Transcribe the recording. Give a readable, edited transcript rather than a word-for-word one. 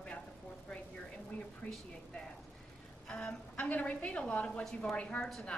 About the fourth grade year, and we appreciate that. I'm going to repeat a lot of what you've already heard tonight.